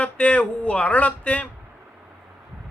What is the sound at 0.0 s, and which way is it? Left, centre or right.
A man's voice, left.